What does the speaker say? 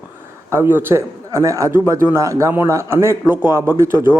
આવ્યો છે અને આજુબાજુના ગામોના અનેક લોકો આ બગીચો જોવા.